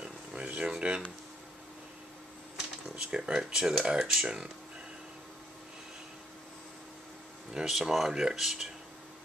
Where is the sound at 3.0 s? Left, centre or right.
Centre.